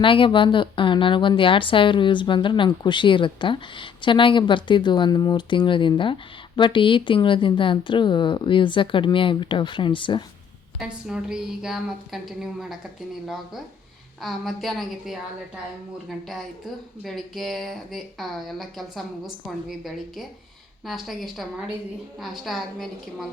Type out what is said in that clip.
ಚೆನ್ನಾಗೇ ಬಂದು ನನಗೊಂದು 2000 ವ್ಯೂಸ್ ಬಂದ್ರೆ ನಂಗೆ ಖುಷಿ ಇರುತ್ತೆ. ಚೆನ್ನಾಗಿ ಬರ್ತಿದ್ವು ಒಂದು 3 ತಿಂಗಳಿಂದ. ಬಟ್ ಈ ತಿಂಗಳದಿಂದ ಅಂತೂ ವ್ಯೂಸ ಕಡಿಮೆ ಆಗಿಬಿಟ್ಟವು ಫ್ರೆಂಡ್ಸ್. ಫ್ರೆಂಡ್ಸ್ ನೋಡಿರಿ, ಈಗ ಮತ್ತೆ ಕಂಟಿನ್ಯೂ ಮಾಡಕತ್ತೀನಿ ಲಾಗ್. ಮಧ್ಯಾಹ್ನ ಆಗೈತಿ, ಆಲೆ ಟೈಮ್ 3 ಗಂಟೆ ಆಯಿತು. ಬೆಳಿಗ್ಗೆ ಅದೇ ಎಲ್ಲ ಕೆಲಸ ಮುಗಿಸ್ಕೊಂಡ್ವಿ. ಬೆಳಿಗ್ಗೆ ನಾಷ್ಟ ಗೀಷ್ಟ ಮಾಡಿದ್ವಿ. ನಾಷ್ಟ ಆದಮೇಲೆ ಈಕಿ.